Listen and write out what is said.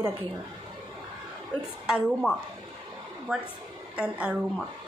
रखेगा। It's aroma. What's an aroma?